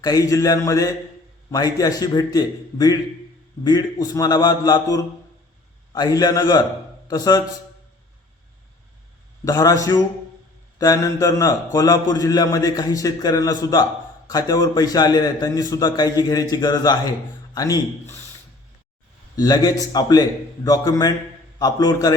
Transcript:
काही जिल्ह्यांमध्ये माहिती अशी भेटते, बीड, उस्मानाबाद, लातूर, अहिल्यानगर तसंच धाराशिव, त्यानंतरनं कोल्हापूर जिल्ह्यामध्ये काही शेतकऱ्यांना सुद्धा खात्यावर पैसे आलेले आहेत. त्यांनी सुद्धा काळजी घेण्याची गरज आहे आणि लगेच आपले डॉक्युमेंट अपलोड करायचे.